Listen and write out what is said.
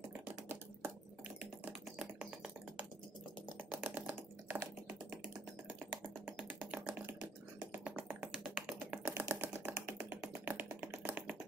(no speech)